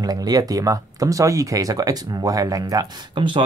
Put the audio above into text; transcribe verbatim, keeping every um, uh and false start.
零呢一點啊，咁所以其實個 x 唔會係零㗎，咁所。